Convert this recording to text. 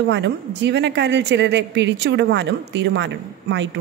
ജീവനക്കാരിൽ ചിലരെ പിരിച്ചുവിടുവാനും തീരുമാനമായിട്ടുണ്ട്.